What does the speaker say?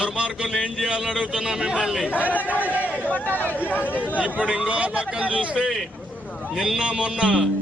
దుర్మార్గులు ఏం చేయాలని అడుగుతున్నా మిమ్మల్ని. ఇప్పుడు ఇంకో పక్కన చూస్తే నిన్న మొన్న.